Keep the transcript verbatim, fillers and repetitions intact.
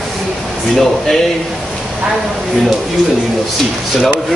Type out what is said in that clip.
We know A, we know U, and we know C. So now if we